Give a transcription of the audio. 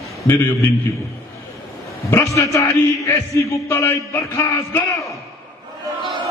मेरो यो बिन्ती हो, भ्रष्टाचारी एससी गुप्तालाई बर्खास्त गर।